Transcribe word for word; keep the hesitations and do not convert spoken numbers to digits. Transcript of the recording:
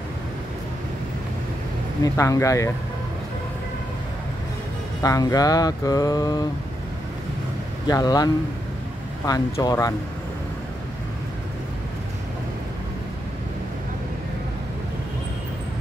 Ini tangga ya. Tangga ke Jalan Pancoran.